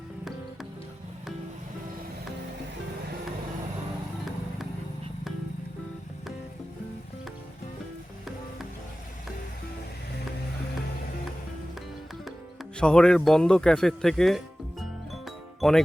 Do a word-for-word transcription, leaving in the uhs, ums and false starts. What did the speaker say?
শহরের বন্ধ ক্যাফের থেকে অনেক।